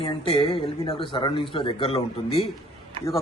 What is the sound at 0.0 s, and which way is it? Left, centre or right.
Speech, centre.